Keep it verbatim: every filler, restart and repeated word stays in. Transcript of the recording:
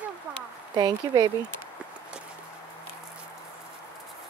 Thank you, baby.